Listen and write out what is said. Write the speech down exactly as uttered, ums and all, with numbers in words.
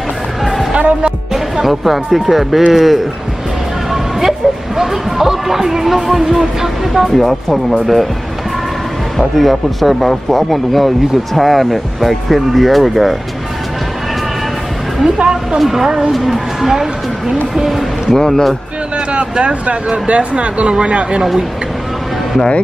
I don't know. No found Kit Kat bed. This is what we, oh, God, you remember when you were talking about? Yeah, I was talking about that. I think I put a shirt about. I want the one you could time it like Ken De'Ara got. We got some birds and snakes and guinea pigs. We don't know. Fill that up. That's not gonna, that's not gonna run out in a week. Nah, ain't.